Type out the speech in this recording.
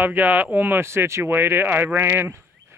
I've got almost situated. I ran